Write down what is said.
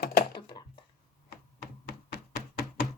To prawda.